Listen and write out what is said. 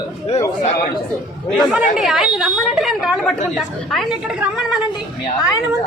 రమ్మనండి ఆయన, రమ్మనంటే నేను కాళ్ళు పట్టుకుంటా. ఆయన ఇక్కడికి రమ్మనమనండి. ఆయన ముందు.